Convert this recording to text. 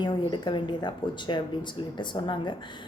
எடுக்க வேண்டியதாக போச்சு அப்படின்னு சொல்லிட்டு சொன்னாங்க.